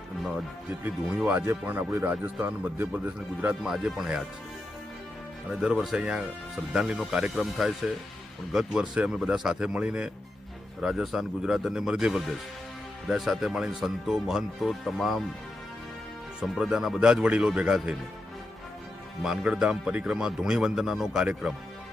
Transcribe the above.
જેટલી ધૂણીઓ આજે પણ આપણી રાજસ્થાન, મધ્યપ્રદેશ અને ગુજરાતમાં આજે પણ હયાત છે અને દર વર્ષે અહીંયા શ્રદ્ધાંજલિનો કાર્યક્રમ થાય છે. પણ ગત વર્ષે અમે બધા સાથે મળીને રાજસ્થાન, ગુજરાત અને મધ્યપ્રદેશ બધા સાથે મળીને સંતો, મહંતો, તમામ સંપ્રદાયના બધા જ વડીલો ભેગા થઈને માનગઢધામ પરિક્રમા ધૂણી વંદનાનો કાર્યક્રમ.